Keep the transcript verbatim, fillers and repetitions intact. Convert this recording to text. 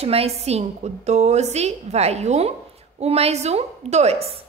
Mais cinco, doze, vai um. um mais um, dois.